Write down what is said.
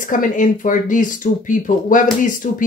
Coming in for these two people, whoever these two people.